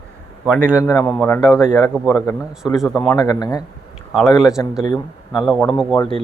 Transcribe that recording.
வண்டியிலேருந்து நம்ம ரெண்டாவதாக இறக்க போகிற கன்று சுழி சுத்தமான கன்றுங்க. அழகு லட்சணத்துலேயும் நல்ல உடம்பு குவாலிட்டி.